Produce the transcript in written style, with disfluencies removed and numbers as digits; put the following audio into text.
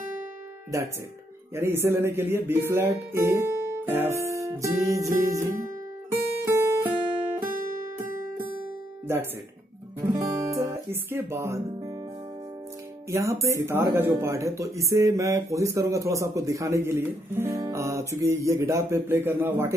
That's it. यानी इसे लेने के लिए B flat A F G G G, that's it. तो इसके बाद यहाँ पे सितार का जो पार्ट है तो इसे मैं कोशिश करूंगा थोड़ा सा आपको दिखाने के लिए, चूंकि ये गिटार पे प्ले करना वाकई।